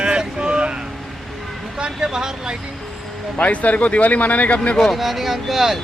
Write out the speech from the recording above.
दुकान के बाहर लाइटिंग। 22 तारीख को दिवाली मनाने का अपने को। अंकल।